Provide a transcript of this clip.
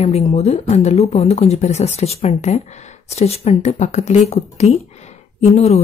அப்படிங்கும்போது அந்த லூப்பை வந்து கொஞ்சம் பெருசாக ஸ்ட்ரெச் பண்ணிட்டேன். ஸ்ட்ரெச் பண்ணிட்டு பக்கத்துலேயே குத்தி இன்னொரு